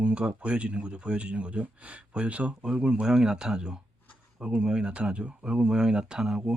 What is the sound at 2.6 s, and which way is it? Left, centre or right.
Speech, right.